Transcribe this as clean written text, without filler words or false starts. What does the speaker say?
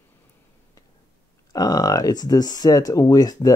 It's the set with the